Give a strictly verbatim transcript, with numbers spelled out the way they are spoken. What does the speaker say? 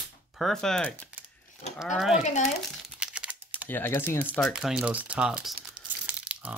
Perfect. All I'm right. organized. Yeah, I guess you can start cutting those tops.